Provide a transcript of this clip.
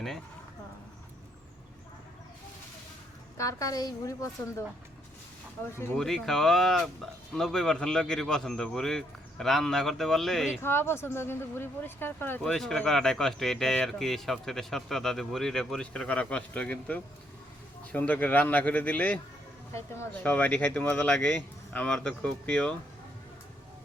কার কার এই ভুড়ি পছন্দ অবশ্যই। ভুড়ি খাওয়া 90% লোকেরই পছন্দ। ভুড়ি রান্না করতে পারলে ভুড়ি খাওয়া পছন্দ, কিন্তু ভুড়ি পরিষ্কার করা পরিষ্কার করাটাই কষ্ট, এটাই আর কি সবচেয়ে সত্য কথা যে ভুড়িটা পরিষ্কার করা কষ্ট, কিন্তু সুন্দর করে রান্না করে দিলে খাইতে মজা। সবারই খাইতে মজা লাগে। আমার তো খুব প্রিয়।